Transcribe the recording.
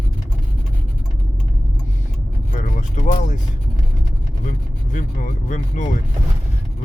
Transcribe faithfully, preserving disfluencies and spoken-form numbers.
Перелаштувались, вимкнули, вимкнули.